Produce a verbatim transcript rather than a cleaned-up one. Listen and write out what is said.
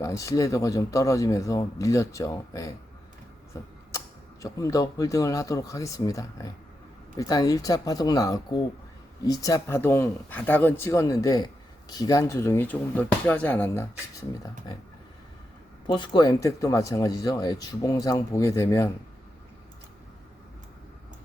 신뢰도가 좀 떨어지면서 밀렸죠. 예. 그래서 조금 더 홀딩을 하도록 하겠습니다. 예. 일단 일 차 파동 나왔고 이 차 파동 바닥은 찍었는데 기간 조정이 조금 더 필요하지 않았나 싶습니다. 예. 포스코 엠텍도 마찬가지죠. 예. 주봉상 보게 되면